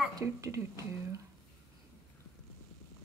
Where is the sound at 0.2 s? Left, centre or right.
Right.